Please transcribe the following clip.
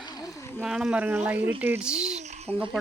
வானம் பாருங்க, நல்லா இருட்டிடுச்சு. பொங்க போட.